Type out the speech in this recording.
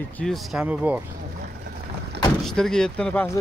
200 kami bor. Ishtirga 7ni pastda.